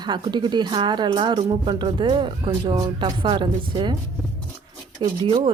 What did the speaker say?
குட்டி குட்டி ஹேரெல்லாம் ரிமூவ் பண்ணுறது கொஞ்சம் டஃப்பாக இருந்துச்சு. எப்படியோ.